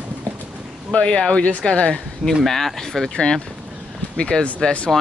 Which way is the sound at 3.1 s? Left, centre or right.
Left.